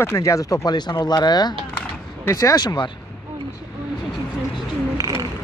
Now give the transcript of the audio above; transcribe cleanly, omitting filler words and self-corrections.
Səbətlə gəzib toplayırsan onları? Neçə yaşın var? 12, 13 keçirəm, 23.